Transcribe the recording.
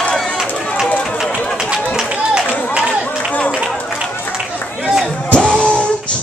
Don't.